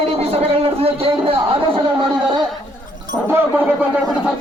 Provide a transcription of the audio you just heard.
KDP ಸಭೆಗಳು ನಡೆಸಿದೆ, KDP ಆದೇಶಗಳು ಮಾಡಿದ್ದಾರೆ, ಉದ್ಯೋಗ ಕೊಡಬೇಕು ಅಂತ ಹೇಳ್ಬಿಟ್ಟು.